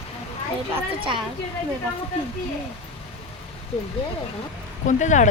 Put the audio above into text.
मेरे पास तो चार, मेरे पास तो तीन तीन है. कोणत्या झाड?